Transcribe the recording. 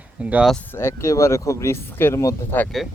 গাছ একেবারে খুব রিস্কের মধ্যে থাকে।